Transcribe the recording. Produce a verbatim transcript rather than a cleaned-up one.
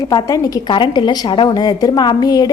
பார்த்தா இன்னைக்கு கரண்ட் இல்லை, ஷடவுனு. திரும்ப அம்மி எடு.